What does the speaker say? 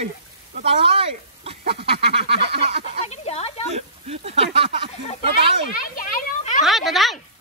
Từ từ thôi. Chính giữa chứ. Từ từ. Chạy luôn. Thôi từ từ.